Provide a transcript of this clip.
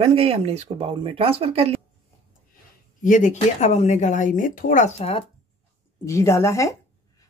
बन गई, हमने इसको बाउल में ट्रांसफ़र कर लिया। ये देखिए, अब हमने कढ़ाई में थोड़ा सा घी डाला है।